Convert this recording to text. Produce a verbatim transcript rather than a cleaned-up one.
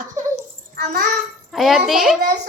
అమ్మా. అయాతి.